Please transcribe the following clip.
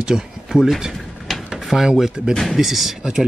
To pull it, fine weight, but this is actually.